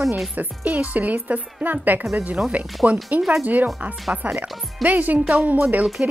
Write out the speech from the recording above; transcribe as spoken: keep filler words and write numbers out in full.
Fashionistas e estilistas na década de noventa, quando invadiram as passarelas. Desde então, o modelo querido.